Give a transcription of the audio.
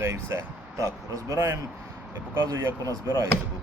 І все. Так, розбираємо, я показую, як вона збирається. Бо